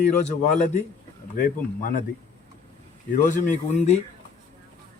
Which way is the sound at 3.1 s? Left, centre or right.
Left.